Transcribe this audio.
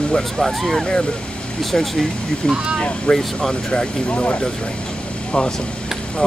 Wet spots here and there, but essentially you can race on the track even though it does rain. Awesome.